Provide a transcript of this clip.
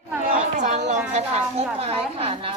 จานรองกระถางต้นไม้ค่ะน้